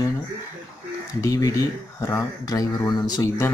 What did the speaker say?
DVD ரா driver 1. So இதுதான்.